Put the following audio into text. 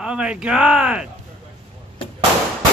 Oh my god!